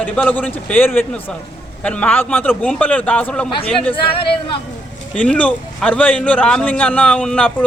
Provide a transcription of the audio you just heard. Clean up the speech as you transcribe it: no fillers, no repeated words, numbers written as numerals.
రిబల గురించి పేరు పెట్టిన సార్, కానీ మాకు మాత్రం భూంపల్లి దాసులో మాకు ఏం చేస్తారు? ఇండ్లు 60 ఇండ్లు రామలింగ అన్న ఉన్నప్పుడు.